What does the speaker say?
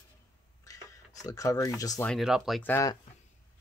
So the cover, you just line it up like that.